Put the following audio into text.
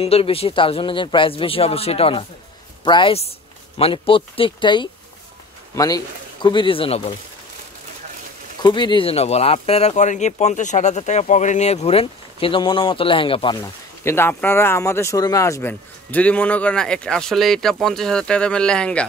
সুন্দর বেশি তার জন্য যে প্রাইস বেশি হবে সেটাও না। প্রাইস মানে প্রত্যেকটাই মানে খুবই রিজনেবল, খুবই রিজনেবল। আপনারা করেন কি 50-60 হাজার টাকা পকেটে নিয়ে ঘুরেন, কিন্তু মনোমতো লেহেঙ্গা পান না। কিন্তু আপনারা আমাদের শোরুমে আসবেন, যদি মনে করেন আসলে এটা 50,000 টাকা দামের লেহেঙ্গা।